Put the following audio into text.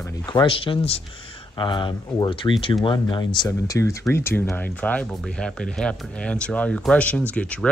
Any questions, or 321-972-3295. We'll be happy to answer all your questions, get you ready.